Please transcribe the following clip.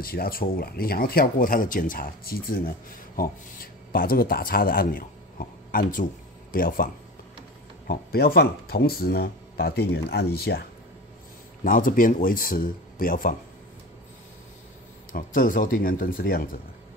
其他错误了。你想要跳过它的检查机制呢？哦，把这个打叉的按钮，哦，按住，不要放，哦，不要放。同时呢，把电源按一下，然后这边维持不要放。哦，这个时候电源灯是亮着的。